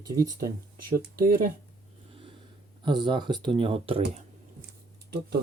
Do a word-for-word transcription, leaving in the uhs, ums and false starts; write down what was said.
Відстань чотири, а захист у нього три. Тобто